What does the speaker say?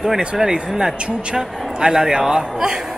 En Venezuela le dicen la chucha a la de abajo.